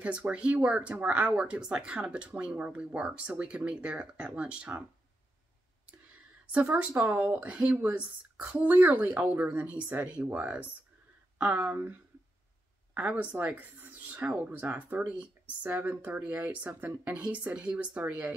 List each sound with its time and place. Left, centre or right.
0.0 s speech: centre
6.5 s speech: centre